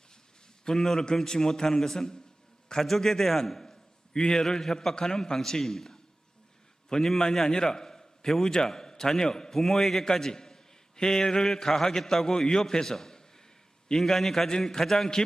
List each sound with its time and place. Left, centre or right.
0.6 s a man's voice: centre
4.1 s a man's voice: centre
7.2 s a man's voice: centre